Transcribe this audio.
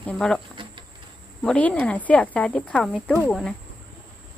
เห็นบ่ลูก บ่ลิ้นอันน่ะเสือกสายติบข้าวไม่ตู้นะ